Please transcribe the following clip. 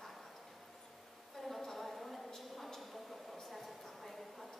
Főleg a talajról, és a gyümölcsön bokrokról szerzett táplálékukat.